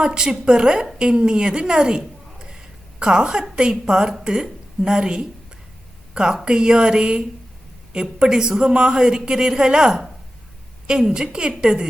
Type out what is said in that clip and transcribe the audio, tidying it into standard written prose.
ஆட்சி பெற எண்ணியது நரி. காகத்தை பார்த்து நரி, காக்கையாரே, எப்படி சுகமாக இருக்கிறீர்களா என்று கேட்டது.